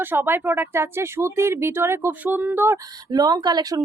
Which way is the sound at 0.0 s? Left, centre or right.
Right.